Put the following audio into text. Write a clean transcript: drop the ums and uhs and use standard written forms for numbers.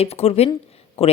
করবেন, করে।